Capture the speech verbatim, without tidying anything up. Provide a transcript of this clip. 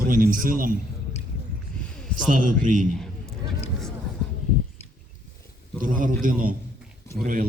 Збройним силам. Слава Україні! Дорога родина Героя.